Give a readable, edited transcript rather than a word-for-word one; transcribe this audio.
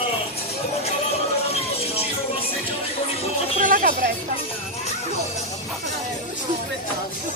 C'è pure la capretta.